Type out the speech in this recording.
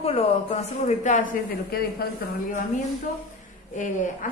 Conocer los detalles de lo que ha dejado este relevamiento.